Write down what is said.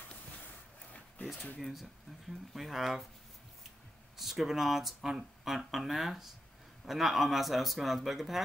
These two games. We have Scribblenauts Unmasked. Not Unmasked, Scribblenauts Mega Pack.